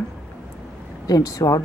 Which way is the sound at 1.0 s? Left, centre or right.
Left.